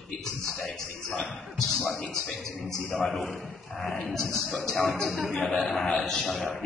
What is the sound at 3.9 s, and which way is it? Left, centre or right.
A man's voice, centre.